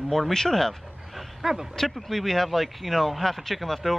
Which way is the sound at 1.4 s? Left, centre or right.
Centre.